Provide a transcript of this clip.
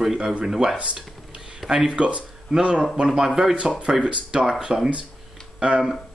Over in the West. And you've got another one of my very top favourites, Diaclones.